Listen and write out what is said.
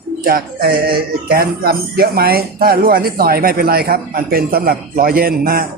จากไอ้แกนดำเยอะไหมถ้ารั่วนิดหน่อยไม่เป็นไรครับ มันเป็นสำหรับหล่อเย็นนะ